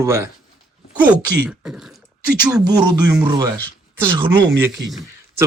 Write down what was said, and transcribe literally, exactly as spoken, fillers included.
Рве? Кокі! Ти чого бороду йому рвеш? Це ж гном який. Це